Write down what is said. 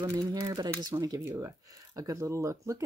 Them in here, but I just want to give you a good little look. Look